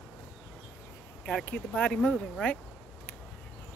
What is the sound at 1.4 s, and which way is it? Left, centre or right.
Speech, left.